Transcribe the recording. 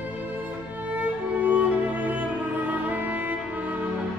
(no speech)